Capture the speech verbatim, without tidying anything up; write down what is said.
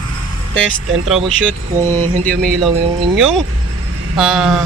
Test and troubleshoot kung hindi umiilaw yung inyong ah,